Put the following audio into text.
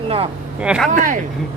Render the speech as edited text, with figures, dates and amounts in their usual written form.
เนาะ ใช่